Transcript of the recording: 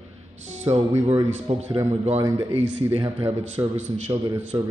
So we've already spoke to them regarding the AC. They have to have it serviced and show that it's serviced.